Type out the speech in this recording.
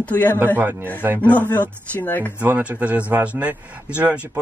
Dokładnie, nowy odcinek. Więc dzwoneczek też jest ważny. Jeżeli wam się